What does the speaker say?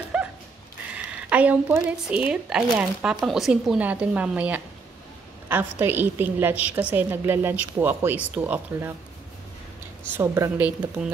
Ayan po, let's eat. Ayan, papang-usin po natin mamaya after eating lunch kasi nagla-lunch po ako is 2 o'clock. Sobrang late na pong.